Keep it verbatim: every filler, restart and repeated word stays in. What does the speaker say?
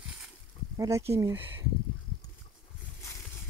Voilà qui est mieux.